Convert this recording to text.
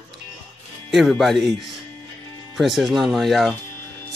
Everybody eats. Princess Lun Lun, y'all.